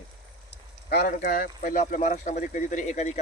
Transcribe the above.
कारण काय, पहिलं आपल्या महाराष्ट्रामध्ये कधीतरी एखादी.